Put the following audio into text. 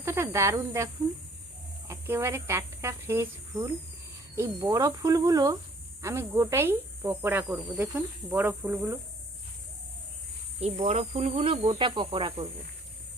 কতটা দারুণ দেখুন, একেবারে টাটকা ফ্রেশ ফুল। এই বড় ফুলগুলো আমি গোটাই পকোড়া করব। দেখুন বড় ফুলগুলো, এই বড় ফুলগুলো গোটা পকোড়া করব।